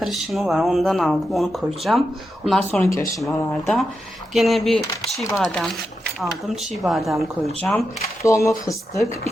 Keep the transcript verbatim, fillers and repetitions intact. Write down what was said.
Karışımı var. Ondan aldım. Onu koyacağım. Onlar sonraki aşamalarda. Gene bir çiğ badem aldım. Çiğ badem koyacağım. Dolma fıstık.